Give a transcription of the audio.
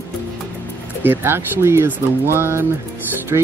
It actually is the one straight.